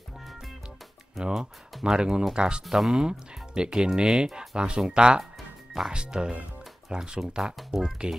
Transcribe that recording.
Yo, mari ngono custom, dek kene langsung tak paste, langsung tak oke.